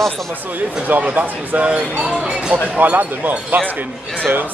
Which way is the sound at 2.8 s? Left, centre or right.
Right.